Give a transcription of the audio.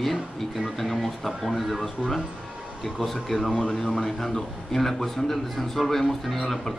Bien y que no tengamos tapones de basura, que cosa que lo hemos venido manejando. En la cuestión del desensolve hemos tenido la